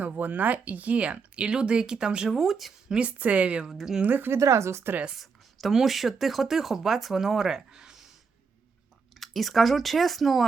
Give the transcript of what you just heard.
Вона є. І люди, які там живуть, місцеві, в них відразу стрес. Тому що тихо-тихо, бац, воно оре. І скажу чесно,